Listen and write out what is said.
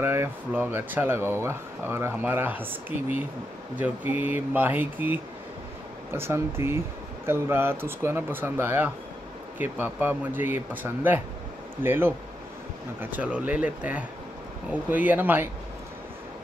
Vlog अच्छा लगा होगा। और हमारा हस्की भी, जो कि माही की पसंद थी, कल रात उसको है ना पसंद आया कि पापा मुझे ये पसंद है, ले लो। मैं कहा चलो ले लेते हैं। वो कोई है ना माही।